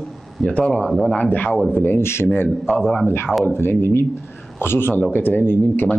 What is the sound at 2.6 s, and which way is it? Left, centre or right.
Speech, centre.